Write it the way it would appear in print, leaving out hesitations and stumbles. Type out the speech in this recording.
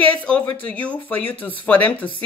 Case over to you for them to see.